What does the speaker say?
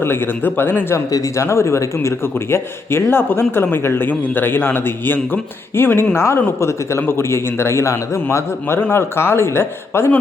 இருந்து 15ஆம் தேதி ஜனவரி வரைக்கும் இருக்கக்கூடிய எல்லா புதன்கிழமைகள்லையும் இந்த ரயிலானது இயங்கும். ஈவினிங் 4:30க்கு கிளம்பக்கூடிய இந்த ரயிலானது மறுநாள் காலையில் 11.